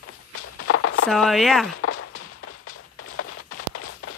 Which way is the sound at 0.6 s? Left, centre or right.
Left.